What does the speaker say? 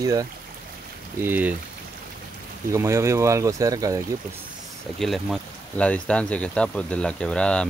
Y como yo vivo algo cerca de aquí, pues aquí les muestro la distancia que está pues de la quebrada.